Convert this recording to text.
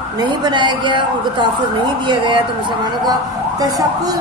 नहीं बनाया गया, उनको तहफ़्फ़ुज़ नहीं दिया गया, तो मुसलमानों का तशख़्ख़ुस।